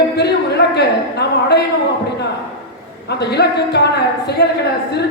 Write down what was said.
மிகப்பெரிய ஒரு இலக்கை நாம் அடையணும் அப்படின்னா அந்த இலக்குக்கான செயல்களை சிறு.